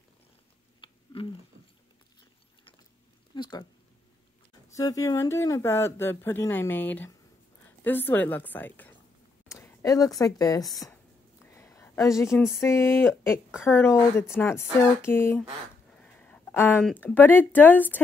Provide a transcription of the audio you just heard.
That's good. So if you're wondering about the pudding I made, this is what it looks like. It looks like this. As you can see, it curdled, it's not silky. But it does